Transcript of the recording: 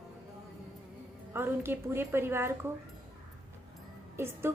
और उनके पूरे परिवार को इस दुख।